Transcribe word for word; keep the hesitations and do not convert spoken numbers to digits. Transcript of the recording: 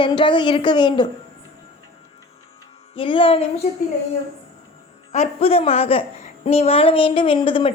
நன்றாக இருக்க வேண்டும். எல்லா நிமிஷத்திலேயும் அற்புதமாக நீ வாழ வேண்டும் என்பது மட்டும்.